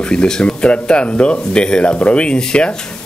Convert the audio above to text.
Fin de semana. Tratando desde la provincia.